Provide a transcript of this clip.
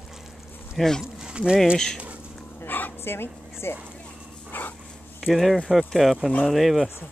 Here, Mish. Sammy, sit. Get her hooked up and let Ava.